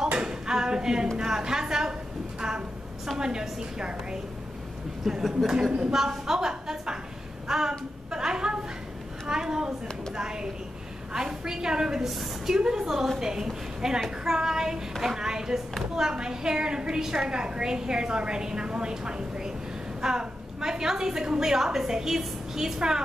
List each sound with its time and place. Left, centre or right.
0.2 s a sound: centre
3.2 s a woman's voice: centre
5.1 s a woman's voice: centre
7.4 s a sound: centre
11.1 s a woman's voice: centre
12.0 s a woman's voice: centre